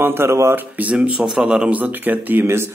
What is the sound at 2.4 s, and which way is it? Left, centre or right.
Speech, right.